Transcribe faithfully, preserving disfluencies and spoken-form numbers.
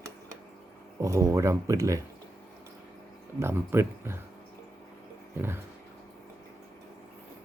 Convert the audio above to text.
โอ้โหดำปึ๊ดเลย ดำปึ๊ด นะ เห็นนะ